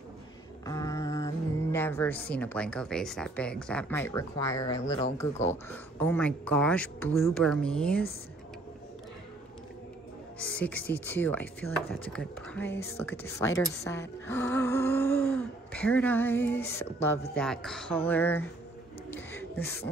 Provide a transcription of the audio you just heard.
Never seen a Blenko vase that big. That might require a little Google. Oh my gosh, blue Burmese. 62. I feel like that's a good price. Look at this lighter set. Paradise. Love that color. This